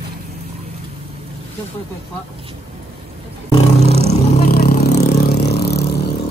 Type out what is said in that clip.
Jom, kue, kue, Pak.